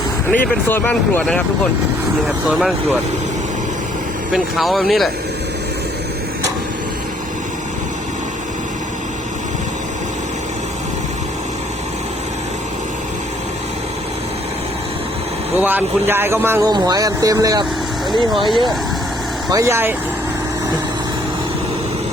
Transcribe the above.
อันนี้เป็นโซนบ้านกรวดนะครับ ทุกคนนี่ครับโซนบ้านกรวด เป็นเขาแบบนี้แหละ เมื่อวานคุณยายก็มางมหอยกันเต็มเลยครับ อันนี้หอยเยอะ หอยใหญ่